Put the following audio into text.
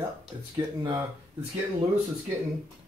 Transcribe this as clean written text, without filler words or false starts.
Yep, it's getting loose. It's getting